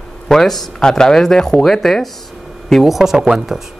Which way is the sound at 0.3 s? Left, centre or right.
Centre.